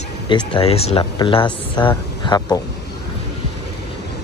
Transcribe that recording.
Esta es la Plaza Japón.